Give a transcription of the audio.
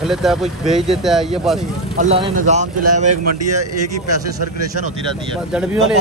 लेता है, कोई बेच देता है। ये बस अल्लाह ने निज़ाम चलाया हुआ, एक मंडी है, एक ही पैसे सर्कुलेशन होती रहती है। दड़बी वाले।